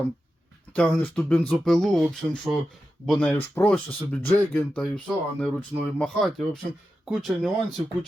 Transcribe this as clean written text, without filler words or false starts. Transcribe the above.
Тягнеш ту бензопилу, в общем, що, бо нею ж проще собі джигін та і все, а не ручною махати. В общем, куча нюансів, куча.